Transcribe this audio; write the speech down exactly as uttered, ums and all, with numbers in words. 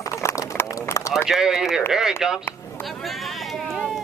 R J, are you here? Here he comes. All right.